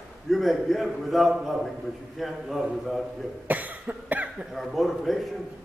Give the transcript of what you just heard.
You may give without loving, but you can't love without giving. And our motivations